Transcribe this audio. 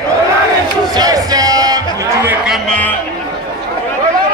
Sasa mjue kama.